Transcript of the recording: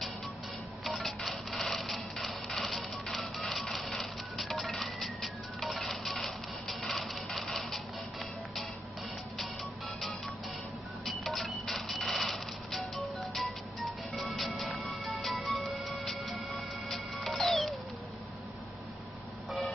(no speech)